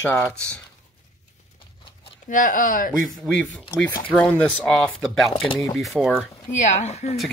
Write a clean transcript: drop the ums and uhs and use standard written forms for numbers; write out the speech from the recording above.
Shots. That we've thrown this off the balcony before. Yeah. To